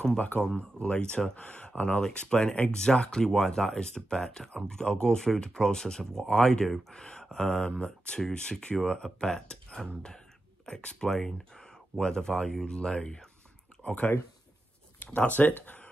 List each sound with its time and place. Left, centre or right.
0.3 s speech: left
13.8 s speech: left
15.1 s speech: left